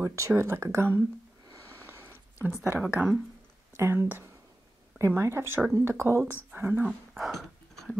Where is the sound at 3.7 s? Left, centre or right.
Right.